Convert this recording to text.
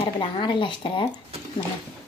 Bilan aralashtirib, mana.